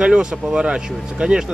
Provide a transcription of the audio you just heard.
Колеса поворачиваются. Конечно,